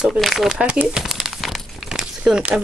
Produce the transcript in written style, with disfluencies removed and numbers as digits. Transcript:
Open this little packet. It's like an